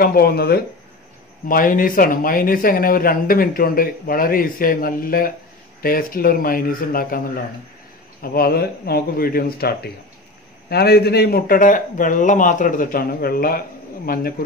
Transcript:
പോകുന്നത് മയോനീസാണ്. മയോനീസ് എങ്ങനെ ഒരു 2 മിനിറ്റ് കൊണ്ട് വളരെ ഈസിയായി നല്ല ടേസ്റ്റുള്ള ഒരു മയോനീസ് ഉണ്ടാക്കാന്നുള്ളതാണ്. അപ്പോൾ അത് നമുക്ക് വീഡിയോ ഒന്ന് സ്റ്റാർട്ട് ചെയ്യാം. ഞാൻ ഇതിന് ഈ മുട്ടയുടെ വെള്ള മാത്രം എടുത്തിട്ടാണ്, വെള്ള മഞ്ഞക്കുരു.